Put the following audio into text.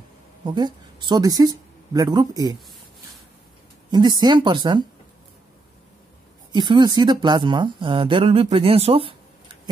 Okay, so this is blood group A. In the same person, if you will see the plasma, there will be presence of